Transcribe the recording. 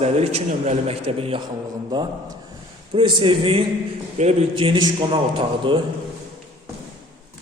2 nömrəli məktəbin yaxınlığında. Burası evin belə bir geniş qonaq otağıdır.